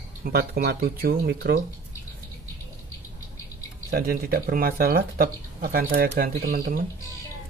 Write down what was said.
4,7 mikro. Seandainya tidak bermasalah, tetap akan saya ganti teman-teman.